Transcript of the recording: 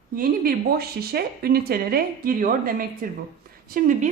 Yeni bir boş şişe ünitelere giriyor demektir bu. Şimdi biz